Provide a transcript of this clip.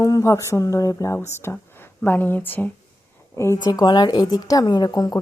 অসম্ভব সুন্দর এই ব্লাউজটা বানিয়েছে। এই যে গলার এই দিকটা আমি এরকম।